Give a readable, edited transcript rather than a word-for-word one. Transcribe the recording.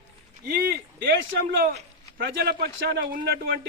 ఈ దేశంలో ప్రజల పక్షాన ఉన్నటువంటి.